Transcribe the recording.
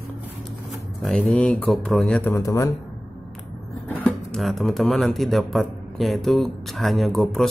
Nah, ini GoPro-nya teman-teman. Nah, teman-teman nanti dapatnya itu hanya GoPro.